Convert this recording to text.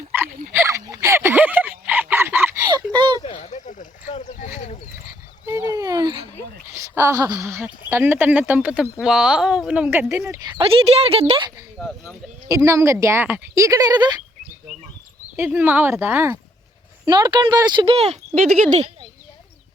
ಆಹಾ, ತಣ್ಣ ತಣ್ಣ ತಂಪು ತಂಪು. ವಾವ್, ನಮ್ಮ ಗದ್ದೆ ನೋಡಿ. ಅಜ್ಜಿ, ಇದು ಯಾರ ಗದ್ದೆ? ಇದು ನಮ್ಮ ಗದ್ದೆಯಾ? ಈ ಕಡೆ ಇರೋದು ಇದು ಮಾವರ್ದಾ? ನೋಡ್ಕೊಂಡು ಬರ ಶುಭೆ, ಬಿದ್ಗಿದ್ದಿ.